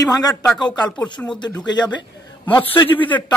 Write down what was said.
ভাঙার টাকাও কাল পরশুর মধ্যে ঢুকে যাবে, মৎস্যজীবীদের।